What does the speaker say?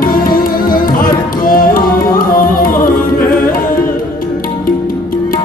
ہر تور۔